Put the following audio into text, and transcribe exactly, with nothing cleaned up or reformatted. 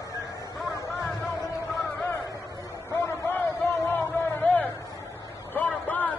Tony Biden don't want none of that. Tony Biden don't want none of that. Tony Biden.